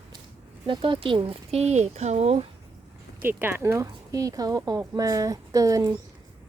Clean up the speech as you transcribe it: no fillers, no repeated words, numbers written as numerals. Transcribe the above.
แล้วก็กิ่งที่เขา เกะกะเนาะที่เขาออกมาเกิน